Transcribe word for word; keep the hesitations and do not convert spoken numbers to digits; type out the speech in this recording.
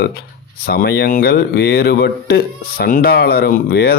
சமயங்கள் வேறுபட்டு சண்டாளரும் வேத.